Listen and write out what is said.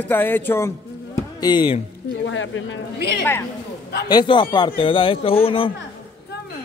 Está hecho y esto es aparte, ¿verdad? Esto es uno.